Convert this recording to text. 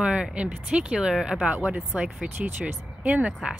Or in particular about what it's like for teachers in the classroom.